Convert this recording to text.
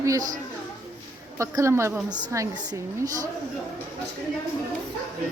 Bir bakalım arabamız hangisiymiş.